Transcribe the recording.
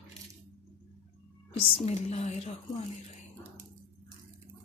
बिस्मिल्लाहिर्रहमानिर्रहीम।